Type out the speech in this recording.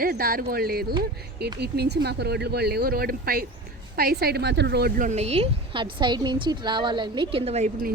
దారి కూడా లేదు. ఇటు నుంచి మాకు రోడ్లు కూడా లేవు. రోడ్డు పై సైడ్ మాత్రం రోడ్లు ఉన్నాయి. అటు సైడ్ నుంచి ఇటు రావాలండి, కింద వైపు నుంచి.